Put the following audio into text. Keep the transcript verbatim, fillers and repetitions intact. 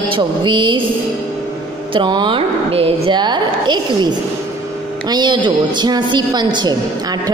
છવ્વીસ ત્રણ બે હજાર એકવીસ. અહીંયા જુઓ, છ્યાસી પણ છે. આઠ.